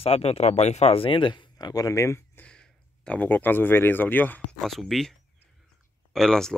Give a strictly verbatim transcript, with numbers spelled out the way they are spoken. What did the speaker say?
Sabe, eu trabalho em fazenda. Agora mesmo. Tá, vou colocar as ovelhinhas ali, ó, pra subir. Olha elas lá.